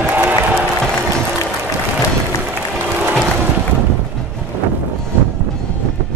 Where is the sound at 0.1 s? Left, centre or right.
Right.